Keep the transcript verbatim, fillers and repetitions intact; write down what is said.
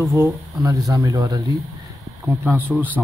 Eu vou analisar melhor ali, encontrar uma solução.